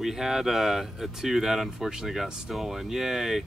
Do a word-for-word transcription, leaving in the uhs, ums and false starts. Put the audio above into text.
We had a, a two that unfortunately got stolen. Yay!